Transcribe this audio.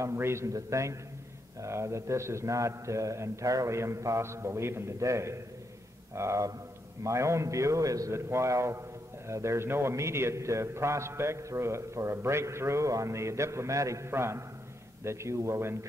Some reason to think that this is not entirely impossible even today. My own view is that while there's no immediate prospect for a breakthrough on the diplomatic front, that you will